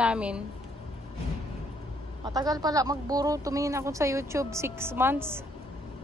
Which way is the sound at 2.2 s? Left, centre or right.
Centre.